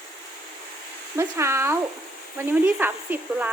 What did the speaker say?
เมื่อเช้า วันนี้วันที่ 30 ตุลา